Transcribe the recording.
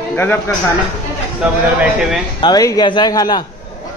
गजब का खाना, सब उधर बैठे हुए हैं। हाँ भाई कैसा है खाना?